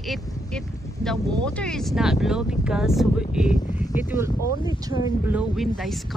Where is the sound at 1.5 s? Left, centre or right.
Centre.